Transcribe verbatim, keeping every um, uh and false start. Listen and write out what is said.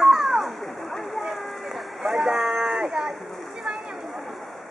バイバイ。